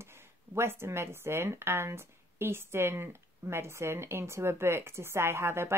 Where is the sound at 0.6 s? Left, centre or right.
Right.